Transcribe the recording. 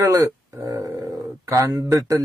കണ്ടിട്ട്.